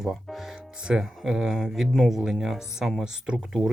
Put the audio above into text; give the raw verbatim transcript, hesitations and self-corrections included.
Це е, відновлення саме структури.